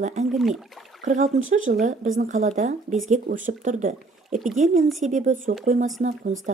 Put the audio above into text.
Әңгіме. 46 жылы біздің қалада безгек өршіп тұрды. Эпидемияның себебі су қоймасына.